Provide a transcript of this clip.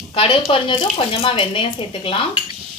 கடுகு பொரிஞ்சதும் கொஞ்சமாக வெந்தயம் சேர்த்துக்கலாம்.